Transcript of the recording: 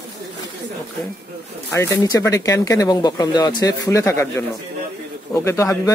ওকে, আর এটা নিচের পাটে can can এবং বক্রম দেওয়া আছে ফুলে থাকার জন্য। ওকে, তো হাবিবা।